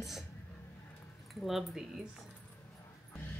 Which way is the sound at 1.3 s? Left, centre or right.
Centre.